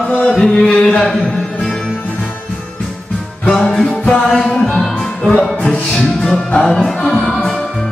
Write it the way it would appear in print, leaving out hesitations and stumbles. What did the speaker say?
バイバイ私のあなた。